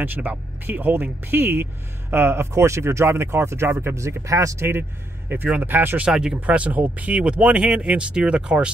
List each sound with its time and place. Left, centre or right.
0.0 s speech: right
5.3 s speech: right
6.0 s speech: centre